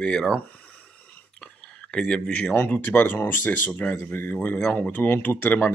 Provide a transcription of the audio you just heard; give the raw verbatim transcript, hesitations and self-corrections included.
Vera che ti avvicina. Non tutti i pari sono lo stesso, ovviamente, perché vediamo come tu, non tutte le mani.